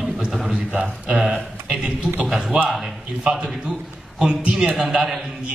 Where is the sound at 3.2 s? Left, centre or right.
Centre.